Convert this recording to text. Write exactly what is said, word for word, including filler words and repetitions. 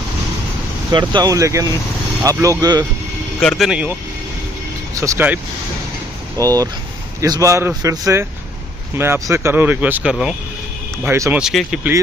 करता हूँ, लेकिन आप लोग करते नहीं हो सब्सक्राइब। और इस बार फिर से मैं आपसे कर रहा हूँ, रिक्वेस्ट कर रहा हूँ भाई समझ के कि प्लीज़।